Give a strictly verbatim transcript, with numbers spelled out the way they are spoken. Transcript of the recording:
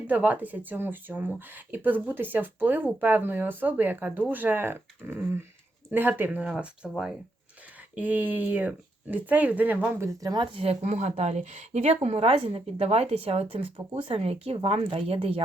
Піддаватися цьому всьому і позбутися впливу певної особи, яка дуже негативно на вас впливає. І від цієї людини вам буде триматися якомога далі. Ні в якому разі не піддавайтеся оцим спокусам, які вам дає диявол.